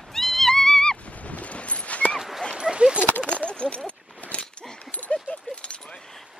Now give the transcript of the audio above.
What?